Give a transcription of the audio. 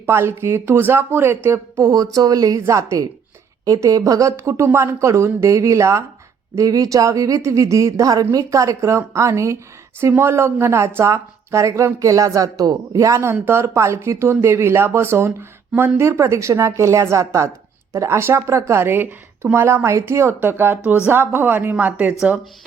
पालखी तुळजापूर येथे पोहोचवली जाते. येथे भगत कुटुंबांकडून देवीच्या विविध विधी, धार्मिक कार्यक्रम आणि सीमोल्लंघनाचा कार्यक्रम केला जातो. यानंतर पालखीतून देवीला बसवून मंदिर प्रदक्षिणा केल्या जातात. तर अशा प्रकारे तुम्हाला माहिती होतं का तुळजाभवानी मातेचं?